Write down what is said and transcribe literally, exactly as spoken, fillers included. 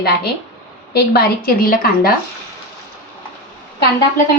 आहे. एक बारीक चिरलेला कांदा. कांदा आपला चांगला.